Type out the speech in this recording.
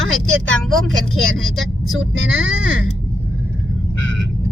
เอาให้เจ๊ตังวงแขนๆให้จักสุดเนี่ยนะ เออ